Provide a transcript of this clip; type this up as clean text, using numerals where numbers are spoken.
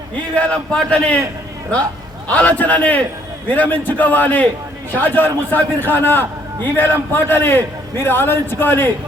ఈ వేలం పాటని ఆలోచనని విరమించుకోవాలి. షాజోర్ ముసాఫిర్ ఖానా ఈ వేలం పాటని మీరు ఆలోచించుకోవాలి.